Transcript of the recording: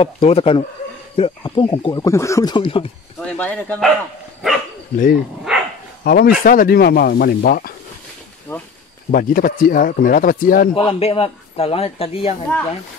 Tu tekan. Ya, apo kongkok aku. Kau nembaknya dekat mana? Leh. Abang bisa tadi manembak. Oh. Badi tapacik, kamera tapacikan. Kau lambek, Mak. Talang tadi yang kancang.